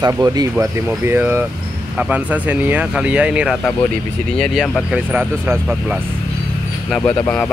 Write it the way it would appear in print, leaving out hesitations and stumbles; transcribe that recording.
Body buat di mobil Avanza Xenia Calya ini rata body, PCD-nya dia 4x100 114. Nah, buat abang-abang